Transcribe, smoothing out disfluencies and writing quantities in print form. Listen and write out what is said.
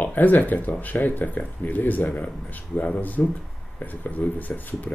Ha ezeket a sejteket mi lézerrel besugározzuk, ezek az úgynevezett.